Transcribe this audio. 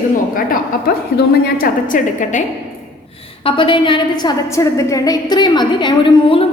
നോക്കാം കേട്ടോ. അപ്പോൾ ഇതൊന്ന് ഞാൻ ചതച്ചെടുക്കട്ടെ. അപ്പോൾ അതേ ഞാനിത് ചതച്ചെടുത്തിട്ടുണ്ട്. ഇത്രയും മതി. ഞാൻ ഒരു 3